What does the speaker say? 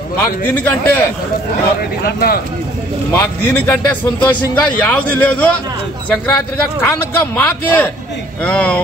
మాకు దీనికంటే సంతోషంగా యావది లేదు. సంక్రాంతిగా కానుక మాకి.